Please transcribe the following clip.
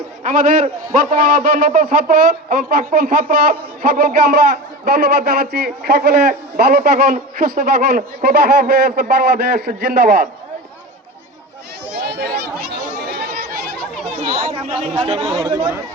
আমাদের বর্তমান অধ্যয়নরত ছাত্র এবং প্রাক্তন ছাত্র সকলকে আমরা ধন্যবাদ জানাচ্ছি। সকলে ভালো থাকুন, সুস্থ থাকুন। খোদা হাফেজ, বাংলাদেশ জিন্দাবাদ।